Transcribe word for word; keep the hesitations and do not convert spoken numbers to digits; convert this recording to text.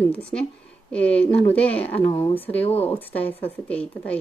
んですね。えー、なので、あのそれをお伝えさせていただい